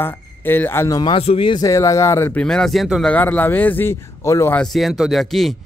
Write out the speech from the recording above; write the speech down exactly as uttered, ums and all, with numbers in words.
El, al nomás subirse, él agarra el primer asiento donde agarra la Bessie o los asientos de aquí.